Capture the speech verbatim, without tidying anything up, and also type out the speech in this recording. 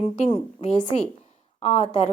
Printing వేసి ఆ తరువాత.